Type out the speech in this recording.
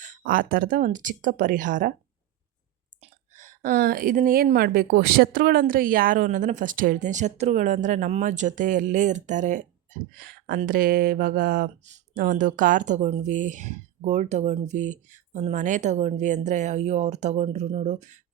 ಆ ಥರದ ಒಂದು ಚಿಕ್ಕ ಪರಿಹಾರ. ಇದನ್ನು ಏನು ಮಾಡಬೇಕು? ಶತ್ರುಗಳಂದರೆ ಯಾರು ಅನ್ನೋದನ್ನು ಫಸ್ಟ್ ಹೇಳ್ತೀನಿ. ಶತ್ರುಗಳು ಅಂದರೆ ನಮ್ಮ ಜೊತೆಯಲ್ಲೇ ಇರ್ತಾರೆ. ಅಂದರೆ ಇವಾಗ ಒಂದು ಕಾರ್ ತೊಗೊಂಡ್ವಿ, ಗೋಲ್ಡ್ ತೊಗೊಂಡ್ವಿ, ಒಂದು ಮನೆ ತೊಗೊಂಡ್ವಿ ಅಂದರೆ, ಅಯ್ಯೋ ಅವ್ರು ತೊಗೊಂಡ್ರು ನೋಡು.